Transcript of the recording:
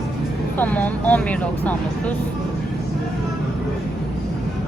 Somon 11.99.